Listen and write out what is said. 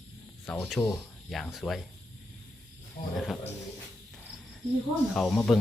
เสาโชว์อย่างสวยนะครับ เขามาเบิ่ง